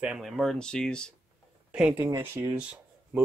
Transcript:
Family emergencies, painting issues,